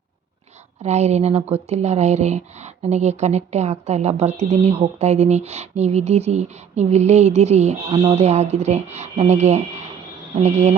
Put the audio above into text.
ರಾಯರೇ, ನನಗೆ ಗೊತ್ತಿಲ್ಲ ರಾಯರೇ, ನನಗೆ ಕನೆಕ್ಟೇ ಆಗ್ತಾಯಿಲ್ಲ. ಬರ್ತಿದ್ದೀನಿ, ಹೋಗ್ತಾಯಿದ್ದೀನಿ. ನೀವಿದ್ದೀರಿ, ನೀವು ಇಲ್ಲೇ ಇದ್ದೀರಿ ಅನ್ನೋದೇ ಆಗಿದ್ದರೆ ನನಗೆ.